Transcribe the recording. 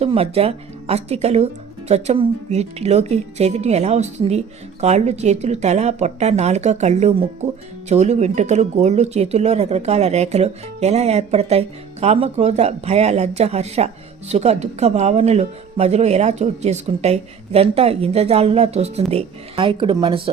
మధ్య అస్థికలు, త్వచం వీటిలోకి చైతన్యం ఎలా వస్తుంది? కాళ్ళు, చేతులు, తల, పొట్ట, నాలుక, కళ్ళు, ముక్కు, చెవులు, వెంట్రుకలు, గోళ్ళు, చేతుల్లో రకరకాల రేఖలు ఎలా ఏర్పడతాయి? కామ, క్రోధ, భయ, లజ్జ, హర్ష, సుఖ, దుఃఖ భావనలు మదిలో ఎలా చోటు చేసుకుంటాయి? ఇదంతా ఇంద్రజాలంలా తోస్తుంది నాయకుడు మనసు.